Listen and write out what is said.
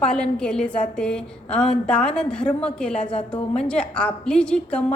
पालन केले जाते, दानधर्म केला जातो. म्हणजे आपली जी कमाई.